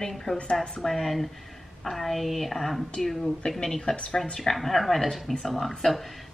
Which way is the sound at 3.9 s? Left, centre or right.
Left.